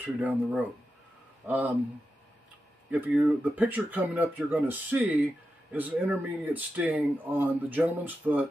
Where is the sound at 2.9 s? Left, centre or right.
Centre.